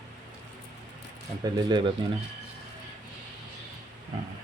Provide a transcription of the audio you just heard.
ทำไปเรื่อยๆแบบนี้นะ